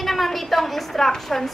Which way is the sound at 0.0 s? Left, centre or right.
Centre.